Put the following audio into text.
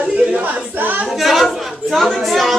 Tell the camera.